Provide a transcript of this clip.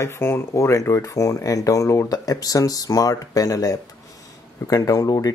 iPhone or Android phone and download the Epson SmartPanel app. You can download it